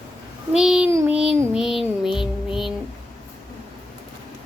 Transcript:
மீன் மீன் மீன் மீன் மீன்.